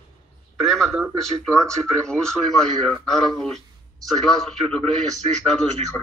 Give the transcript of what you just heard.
Prema datoj situaciji, prema uslovima i naravno uz saglasnost i odobrenje svih nadležnih organa.